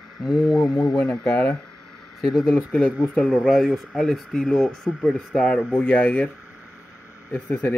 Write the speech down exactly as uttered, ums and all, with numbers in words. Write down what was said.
Muy, muy buena cara. Si eres de los que les gustan los radios al estilo Superstar Voyager, este sería.